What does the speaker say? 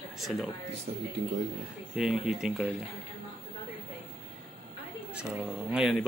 Sa loob. This is the heating coil. Yan yung heating coil niya. So, ngayon,